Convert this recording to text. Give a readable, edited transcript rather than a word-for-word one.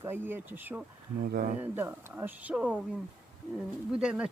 Є чи що. Ну да. Да. А що він буде на